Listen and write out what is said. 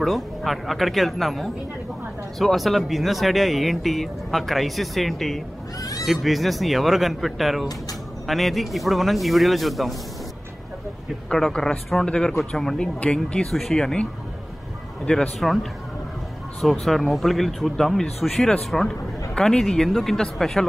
ఇప్పుడు అక్కడికి వెళ్తున్నాము. సో అసలు ఆ బిజినెస్ ఐడియా ఏంటి, ఆ క్రైసిస్ ఏంటి, ఈ బిజినెస్ని ఎవరు కనిపెట్టారు అనేది ఇప్పుడు మనం ఈ వీడియోలో చూద్దాం. ఇక్కడ ఒక రెస్టారెంట్ దగ్గరకు వచ్చామండి, గెంకి సుషి అని. ఇది రెస్టారెంట్. సో ఒకసారి లోపలికి వెళ్ళి చూద్దాం. ఇది సుషి రెస్టారెంట్, కానీ ఇది ఎందుకు ఇంత స్పెషల్?